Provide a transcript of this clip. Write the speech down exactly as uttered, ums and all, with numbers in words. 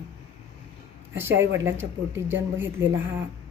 अशा आईवडिलांच्या पोटी जन्म घेतलेला हा.